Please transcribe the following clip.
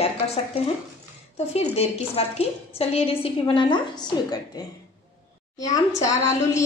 तैयार कर सकते हैं। तो फिर देर किस बात की, चलिए रेसिपी बनाना शुरू करते हैं। यहाँ हम 4 आलू लिए।